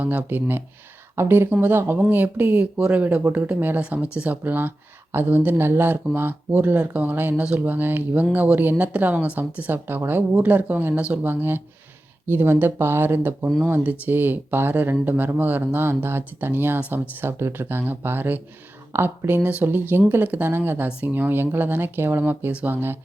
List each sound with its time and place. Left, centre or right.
0.0 s speech: right
19.4 s speech: centre